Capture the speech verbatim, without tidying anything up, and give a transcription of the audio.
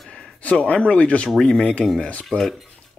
So I'm really just remaking this, but